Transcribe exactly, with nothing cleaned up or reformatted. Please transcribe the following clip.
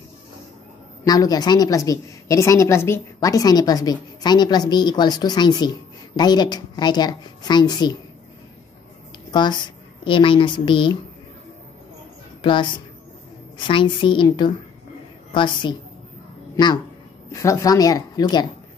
Now look here, sin A plus B. Here is sin A plus B. What is sin A plus B? Sin A plus B equals to sin C. Direct right here, sin C cos A minus B plus sin C into cos C. Now from here, look here.